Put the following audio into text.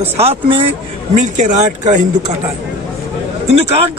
साथ में मिलके राइट का हिंदू काटा है, हिंदू काट।